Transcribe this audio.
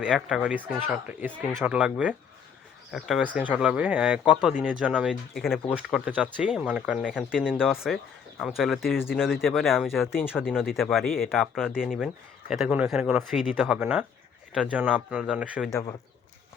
একটা করে স্ক্রিনশট লাগবে, একটা করে স্ক্রিনশট লাগবে। কত দিনের জন্য আমি এখানে পোস্ট করতে চাচ্ছি, মনে করেন এখানে 3 দিন দেওয়া আছে, আমি চাইলে 30 দিনও দিতে পারি, আমি চাইলে 300 দিনও দিতে পারি। এটা আপনারা দিয়ে নেবেন, এতে এখানে কোনো ফি দিতে হবে না। এটার জন্য আপনাদের অনেক সুবিধা।